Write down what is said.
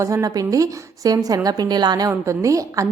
మొక్కజొన్న పిండి సేమ్ శనగపిండిలానే ఉంటుంది.